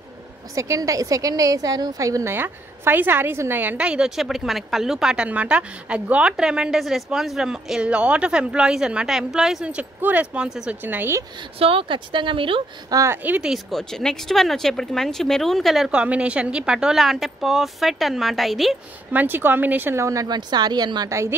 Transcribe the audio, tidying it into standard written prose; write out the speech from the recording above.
Second వేసారు. Five ఉన్నాయా? Five saris ఉన్నాయంట. ఇది వచ్చేప్పటికి మనకి పళ్ళు పాట అనమాట. I got tremendous response from a lot of employees అనమాట. ఎంప్లాయీస్ నుంచి ఎక్కువ రెస్పాన్సెస్ వచ్చినాయి. సో ఖచ్చితంగా మీరు ఇవి తీసుకోవచ్చు. నెక్స్ట్ వన్ వచ్చేప్పటికి మంచి మెరూన్ కలర్ కాంబినేషన్కి పటోలా అంటే పర్ఫెక్ట్ అనమాట. ఇది మంచి కాంబినేషన్లో ఉన్నటువంటి శారీ అనమాట ఇది.